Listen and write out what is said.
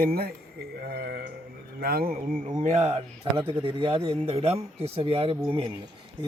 என்ன நாங்கள் உண்மையாக சனத்துக்கு தெரியாது எந்த இடம் திஸ்ஸ விகாரை பூமி என்ன. இது.